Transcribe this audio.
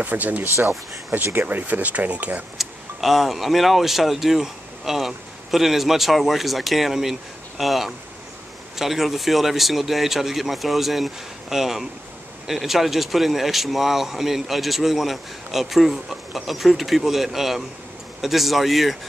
Difference in yourself as you get ready for this training camp? I mean, I always try to put in as much hard work as I can. I mean, try to go to the field every single day, try to get my throws in, and try to just put in the extra mile. I mean, I just really want to prove to people that this is our year.